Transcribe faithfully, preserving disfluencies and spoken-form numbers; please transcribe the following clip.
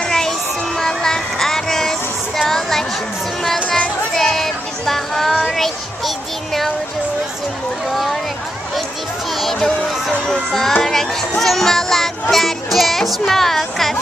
Сумалак арӯзи солай, сумалак зеби баҳорай, иди Наврӯзи муборак, иди Фирӯзи муборак, сумалак дар ҷашн.